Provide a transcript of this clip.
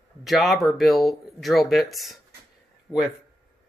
Jobber drill bits with